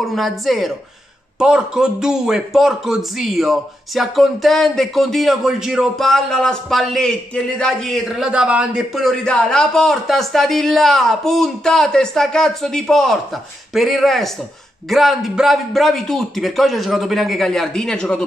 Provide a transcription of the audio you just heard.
1-0. Porco due, porco zio, si accontenta e continua col giro palla alla Spalletti e le dà dietro, e la davanti e poi lo ridà. La porta sta di là, puntate sta cazzo di porta. Per il resto, grandi, bravi, bravi tutti, perché oggi ha giocato bene anche Gagliardini, ha giocato